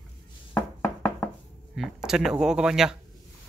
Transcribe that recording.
Chất liệu gỗ các bác nhá.